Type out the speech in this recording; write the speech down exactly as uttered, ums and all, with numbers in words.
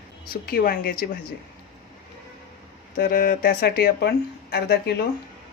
सुकी वांग्याची भाजी. तर त्यासाठी आपण अर्धा किलो.